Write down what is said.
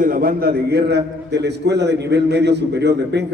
De la banda de guerra de la Escuela de Nivel Medio Superior de Pénjamo.